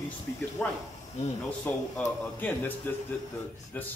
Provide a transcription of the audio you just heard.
He speaketh right. You know, so again, this.